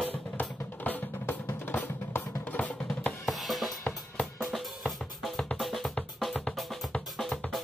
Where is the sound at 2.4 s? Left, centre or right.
Left.